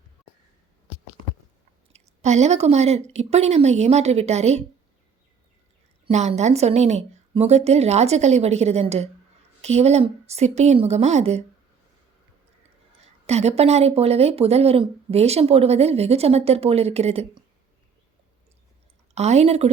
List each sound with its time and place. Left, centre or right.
1.9 s speech: right
6.1 s speech: right
13.2 s speech: right
19.1 s speech: right